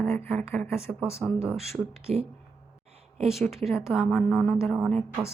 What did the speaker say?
কার কার কাছে পছন্দ শুটকি? এই শুটকিটা তো আমার ননদের অনেক পছন্দ।